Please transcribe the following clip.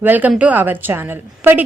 Welcome to our channel. ఇప్పటి.